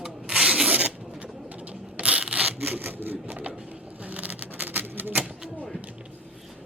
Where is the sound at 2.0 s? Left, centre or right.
Right.